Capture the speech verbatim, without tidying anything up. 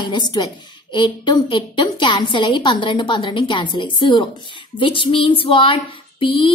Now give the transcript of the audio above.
Minus twelve. എട്ടും എട്ടും ക്യാൻസലായി, പന്ത്രണ്ടും പന്ത്രണ്ടും ക്യാൻസലായി, zero. Which means what? P.